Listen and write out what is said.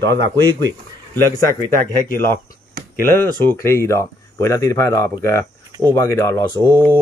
တီသးကွ့ၢ်ကွ့ၢ် လၢကစၢ်ခရံာ်တၢ်ကဟဲက့ၤလီၤက့ၤလၢဆိချ့အံၤဒီး ပဝဲဒၣ်သ့ၣ်တဖၣ်ဒီး ပကအိၣ်ဘၣ်က့ၤဒီးလီၤစိ